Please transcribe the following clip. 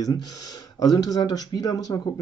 Also interessanter Spieler, muss man gucken.